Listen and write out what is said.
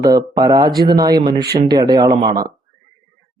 പരാജിതനായ മനുഷ്യന്റെ അടയാളമാണ്.